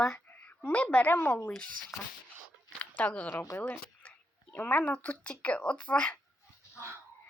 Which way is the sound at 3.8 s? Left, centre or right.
Centre.